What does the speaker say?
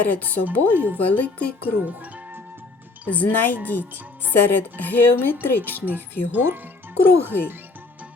Перед собою великий круг. Знайдіть серед геометричних фігур круги.